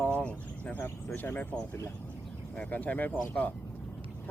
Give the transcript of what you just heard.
องนะครับ โดยใช้ไม้พลองเป็นหลัก การใช้ไม้พลองก็